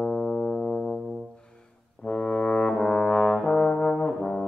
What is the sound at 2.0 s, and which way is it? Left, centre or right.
Brass instrument, centre.